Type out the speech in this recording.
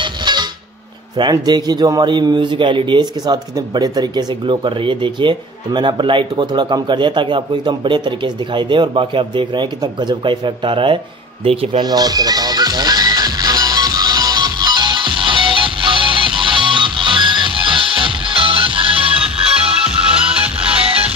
Friend देखिए जो हमारी म्यूजिक LED है इसके साथ कितने बड़े तरीके से ग्लो कर रही है। देखिए तो मैंने यहाँ पर लाइट को थोड़ा कम कर दिया ताकि आपको एकदम बड़े तरीके से दिखाई दे। और बाकी आप देख रहे हैं कितना गजब का इफेक्ट आ रहा है। देखिए फ्रेंड मैं और से बताऊँ।